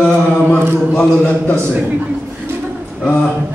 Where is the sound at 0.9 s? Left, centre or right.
Centre.